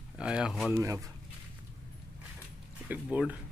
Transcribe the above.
आया हॉल में अब एक बोर्ड।